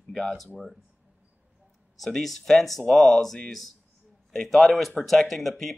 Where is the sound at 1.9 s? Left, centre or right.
Centre.